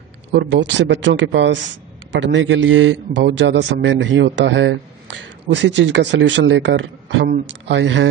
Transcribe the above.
और बहुत से बच्चों के पास पढ़ने के लिए बहुत ज़्यादा समय नहीं होता है। उसी चीज़ का सलूशन लेकर हम आए हैं।